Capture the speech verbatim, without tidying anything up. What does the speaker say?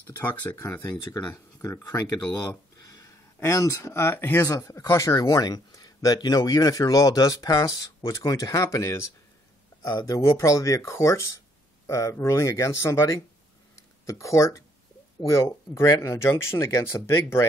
The toxic kind of things you're gonna, gonna crank into law. And uh, here's a cautionary warning that, you know, even if your law does pass, what's going to happen is uh, there will probably be a court uh, ruling against somebody. The court will grant an injunction against a big brand.